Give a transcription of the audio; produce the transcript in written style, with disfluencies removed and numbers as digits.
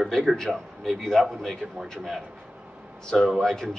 A bigger jump? Maybe that would make it more dramatic. So I can